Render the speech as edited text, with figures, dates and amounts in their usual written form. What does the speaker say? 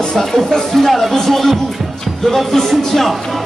Aux phases finales, a besoin de vous, de votre soutien.